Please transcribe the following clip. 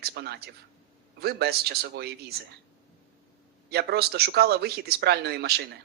Експонатів. Ви без часової візи. Я просто шукала вихід із пральної машини.